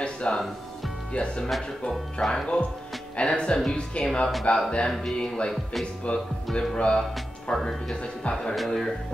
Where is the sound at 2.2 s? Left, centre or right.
Centre.